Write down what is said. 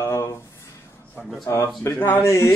V Británii.